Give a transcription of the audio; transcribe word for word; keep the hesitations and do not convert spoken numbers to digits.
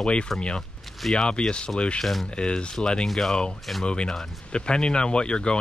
Away from you. The obvious solution is letting go and moving on. Depending on what you're going